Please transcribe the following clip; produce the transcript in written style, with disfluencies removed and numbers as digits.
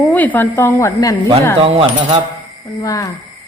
ย ฝันต่องวดแม่นนี่ ฝันต่องวดนะครับ มันว่า